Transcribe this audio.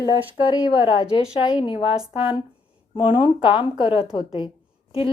लष्करी व राजेशाही निवासस्थान म्हणून काम करत होते.